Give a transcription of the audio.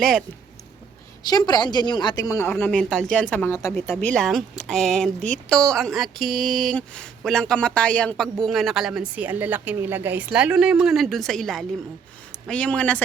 Siyempre, andyan yung ating mga ornamental dyan sa mga tabi-tabi lang. And dito ang aking walang kamatayang pagbunga na kalamansi. Ang lalaki nila, guys. Lalo na yung mga nandun sa ilalim. Oh. Ay, yung mga nasa